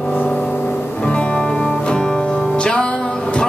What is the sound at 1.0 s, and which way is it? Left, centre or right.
Music, left.